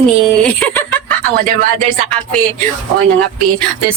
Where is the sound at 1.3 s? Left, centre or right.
Right.